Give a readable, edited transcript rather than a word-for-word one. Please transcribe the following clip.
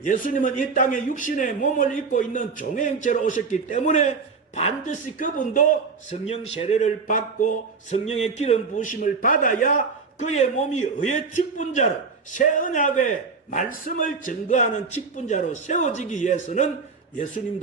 예수님은 이 땅에 육신의 몸을 입고 있는 종의 형체로 오셨기 때문에 반드시 그분도 성령 세례를 받고 성령의 기름 부으심을 받아야 그의 몸이 의의 직분자로, 새 언약의 말씀을 증거하는 직분자로 세워지기 위해서는 예수님도